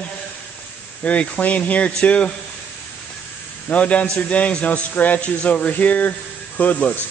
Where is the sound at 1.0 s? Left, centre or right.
Left.